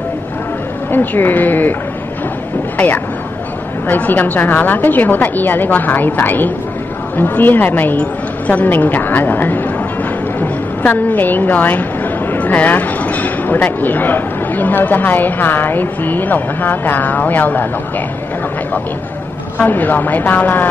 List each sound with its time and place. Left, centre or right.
0.9 s a woman's voice: left
3.8 s a woman's voice: left
19.6 s a woman's voice: left